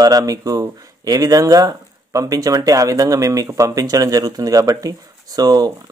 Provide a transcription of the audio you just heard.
ద్వారా మీకు ఏ విధంగా పంపించమంటే ఆ విధంగా మేము మీకు పంపించడం జరుగుతుంది. కాబట్టి సో.